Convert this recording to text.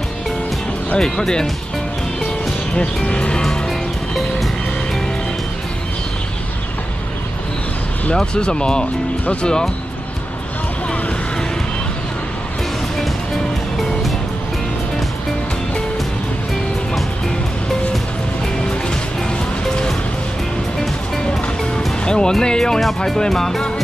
哎，快点！你要吃什么？车子哦。哎，我内用要排队吗？